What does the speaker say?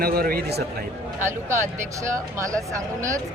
बॅनरवरही दिसत नाहीत. तालुका अध्यक्ष मला सांगूनच.